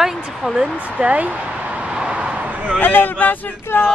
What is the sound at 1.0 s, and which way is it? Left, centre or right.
Speech, right.